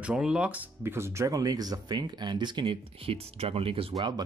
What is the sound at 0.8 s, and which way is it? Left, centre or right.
Speech, right.